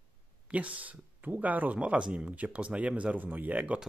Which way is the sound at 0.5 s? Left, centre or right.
Right.